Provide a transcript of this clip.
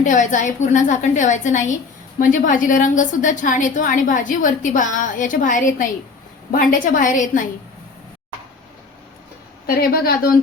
ठेवायचं आहे, पूर्ण झाकण ठेवायचं नाही, म्हणजे भाजीला रंग सुद्धा छान येतो आणि भाजी वरती याच्या बाहेर येत नाही, भांड्याच्या बाहेर येत नाही. तर हे बघा, 2